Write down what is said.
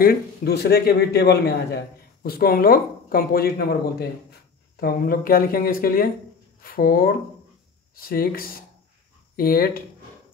फिर दूसरे के भी टेबल में आ जाए, उसको हम लोग कंपोजिट नंबर बोलते हैं। तो हम लोग क्या लिखेंगे इसके लिए, 4 6 8।